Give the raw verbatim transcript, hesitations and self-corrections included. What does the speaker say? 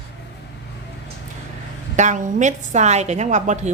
ดังเม็ดทรายก็ยังว่าบ่ถือ